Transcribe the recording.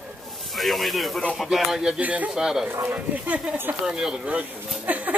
What do you want me to do? Put it on my back? Yeah, get inside of it. Turn the other direction.